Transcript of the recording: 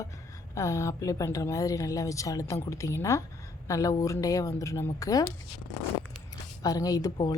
Apply பண்ணுற மாதிரி நல்லா வச்சு அழுத்தம் கொடுத்தீங்கன்னா நல்லா உருண்டையாக வந்துடும் நமக்கு. பாருங்கள், இது போல்.